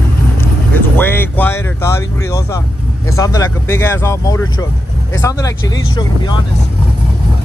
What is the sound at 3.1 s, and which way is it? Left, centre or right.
Speech, centre.